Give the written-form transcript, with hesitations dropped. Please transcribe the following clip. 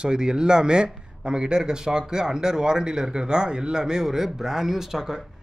So இது எல்லாமே நம்மக்கிட்ட இருக்க ஸ்டாக்கு அண்டர் வாரண்டியில் இருக்கிறது தான். எல்லாமே ஒரு brand new stock.